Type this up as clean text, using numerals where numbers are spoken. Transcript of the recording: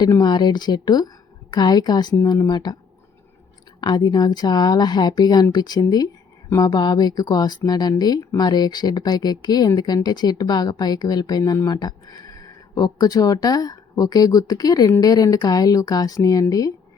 మారేడు చెట్టు కాయ కాసిందనమాట. అది నాకు చాలా హ్యాపీగా అనిపించింది. మా బాబు ఎక్కి కోస్తున్నాడండి మా రేకు షెడ్ పైకి ఎక్కి, ఎందుకంటే చెట్టు బాగా పైకి వెళ్ళిపోయిందనమాట. ఒక్క చోట ఒకే గుత్తుకి రెండే రెండు కాయలు కాసినాయండి.